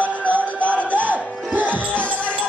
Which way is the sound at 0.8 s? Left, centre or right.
Right.